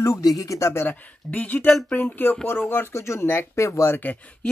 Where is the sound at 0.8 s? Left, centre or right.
Left.